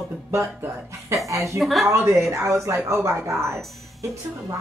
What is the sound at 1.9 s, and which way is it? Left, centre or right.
Speech, right.